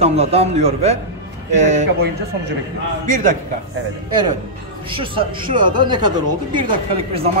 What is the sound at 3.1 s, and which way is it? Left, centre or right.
Speech, right.